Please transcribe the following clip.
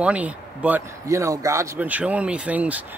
Funny, but you know, God's been showing me things.